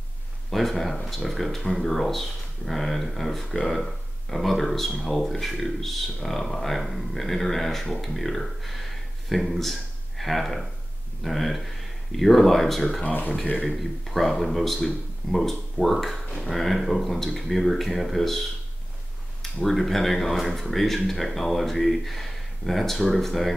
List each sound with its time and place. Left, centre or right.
0.5 s speech: centre
13.0 s speech: left
13.7 s speech: centre
19.4 s speech: centre